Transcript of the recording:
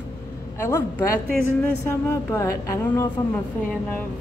I love birthdays in the summer, but I don't know if I'm a fan of